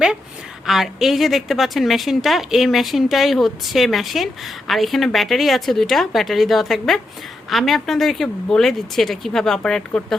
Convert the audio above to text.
আর এই যে দেখতে পাচ্ছেন মেশিনটা, এই মেশিনটাই হচ্ছে মেশিন। আর এখানে ব্যাটারি আছে, দুইটা ব্যাটারি দেওয়া থাকবে। আমি আপনাদেরকে বলে দিচ্ছি এটা কিভাবে অপারেট করতে।